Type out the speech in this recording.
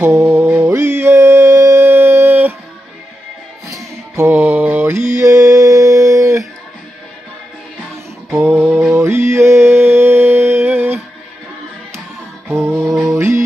Poie, poie, poie, poie.